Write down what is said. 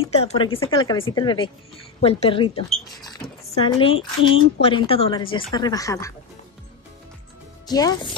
Por aquí saca la cabecita el bebé o el perrito. Sale en $40, ya está rebajada. Yes.